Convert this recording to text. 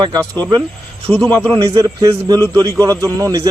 কাজ করবেন শুধুমাত্র নিজের ফেস ভ্যালু তৈরি করার জন্য, নিজের।